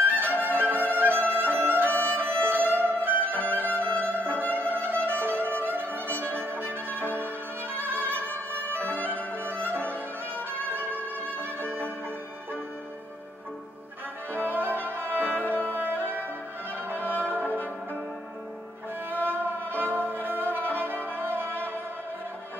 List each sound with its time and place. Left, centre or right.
0.0 s music: right
3.4 s violin: right
3.8 s violin: left
4.5 s music: left
5.0 s music: right
7.7 s music: right
8.7 s music: left
9.5 s violin: right
14.5 s music: right
15.3 s music: left
15.9 s music: right
16.9 s music: left
19.2 s music: right